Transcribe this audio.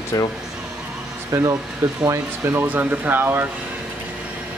Too. Spindle, good point. Spindle is under power.